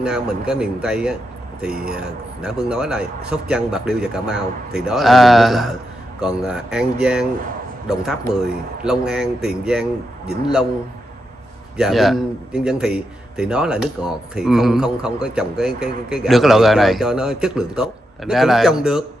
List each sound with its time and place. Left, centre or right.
0.0 s a man's voice: centre
2.4 s a man's voice: centre
11.7 s a man's voice: centre